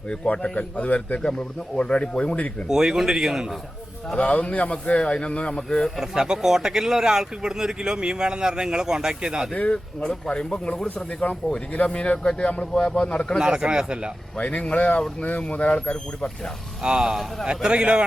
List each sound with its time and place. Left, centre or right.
0.5 s speech: left
1.2 s a man's voice: left
2.6 s speech: centre
4.3 s a man's voice: left
5.5 s speech: centre
6.0 s speech: centre
9.7 s a man's voice: centre
11.2 s a man's voice: left
13.4 s speech: right
14.3 s speech: left
16.8 s speech: centre